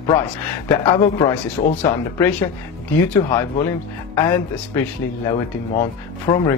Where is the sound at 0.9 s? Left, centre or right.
Centre.